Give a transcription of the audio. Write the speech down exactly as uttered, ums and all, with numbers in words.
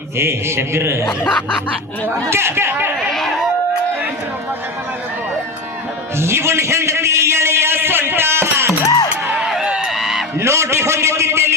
ಏ ಶಬೀರ್, ಇವನ್ ಹೆಂಡತಿ ಎಳೆಯ ಸೊಂಟ ನೋಡಿ ಹೋಗೈತಿ.